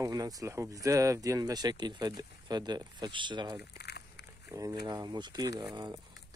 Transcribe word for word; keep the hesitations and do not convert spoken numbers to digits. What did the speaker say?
حاولنا نصلحوا بزاف ديال المشاكل في هاد في هاد في هاد الشجر هذا، يعني راه مشكل.